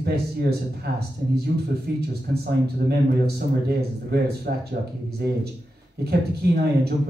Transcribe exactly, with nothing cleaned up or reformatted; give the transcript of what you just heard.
Best years had passed and his youthful features consigned to the memory of summer days as the greatest flat jockey of his age. He kept a keen eye on jumper.